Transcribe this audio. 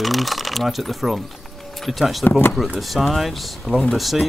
Right at the front. Detach the bumper at the sides, along the C.